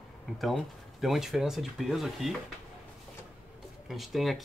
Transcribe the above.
Então, tem uma diferença de peso aqui. A gente tem aqui.